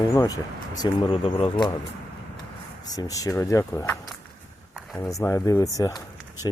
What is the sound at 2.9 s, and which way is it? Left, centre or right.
Speech, centre.